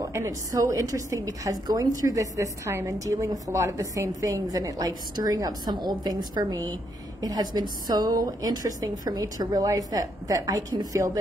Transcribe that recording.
And it's so interesting because going through this time and dealing with a lot of the same things and it like stirring up some old things for me, it has been so interesting for me to realize that I can feel